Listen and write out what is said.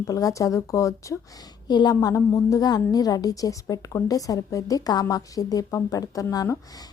సింపుల్గా చదువుకోవచ్చు. ఇలా మనం ముందుగా అన్నీ రెడీ చేసి పెట్టుకుంటే సరిపోద్ది. కామాక్షి దీపం పెడుతున్నాను.